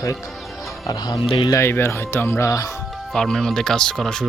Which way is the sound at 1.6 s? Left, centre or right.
Left.